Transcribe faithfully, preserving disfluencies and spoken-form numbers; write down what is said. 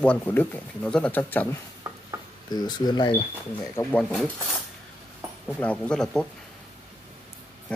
Carbon của Đức thì nó rất là chắc chắn từ xưa đến nay, công nghệ carbon của Đức lúc nào cũng rất là tốt.